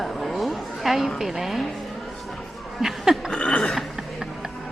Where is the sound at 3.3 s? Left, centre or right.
Left.